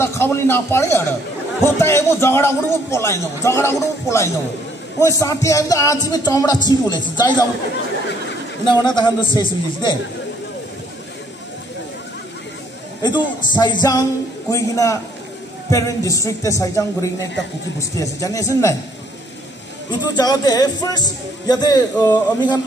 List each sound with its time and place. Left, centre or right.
0.0 s speech: centre
8.6 s a man's voice: centre
13.5 s speech: centre
19.9 s speech: centre